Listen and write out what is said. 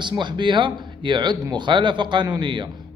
مسموح بها يعد مخالفة قانونية.